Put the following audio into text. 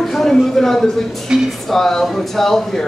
Kind of moving on the boutique style hotel here.